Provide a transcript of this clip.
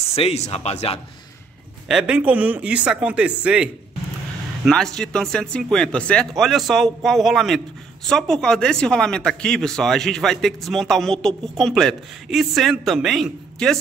6, rapaziada. É bem comum isso acontecer nas Titan 150, certo? Olha só qual o rolamento. Só por causa desse rolamento aqui, pessoal, a gente vai ter que desmontar o motor por completo. E sendo também que esse